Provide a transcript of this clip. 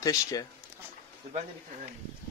Teşke. Dur ben de bir tane alayım.